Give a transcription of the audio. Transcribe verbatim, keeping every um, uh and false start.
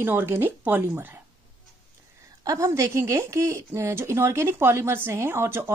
Inorganic polymer है। अब हम देखेंगे कि जो इनऑर्गेनिक पॉलीमर्स हैं और जो।